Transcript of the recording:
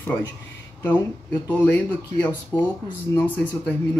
Freud. Então, eu estou lendo aqui aos poucos, não sei se eu termino.